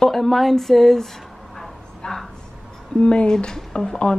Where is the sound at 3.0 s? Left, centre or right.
Left.